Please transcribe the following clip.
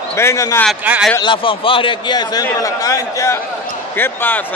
Vengan a la fanfarria aquí al centro de la cancha. ¿Qué pasa?